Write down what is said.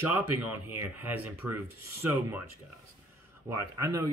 Shopping on here has improved so much, guys. Like, I know.